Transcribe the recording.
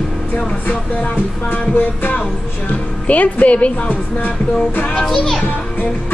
Tell myself that I'll be fine without ya. Dance, baby. I was not around. I can't.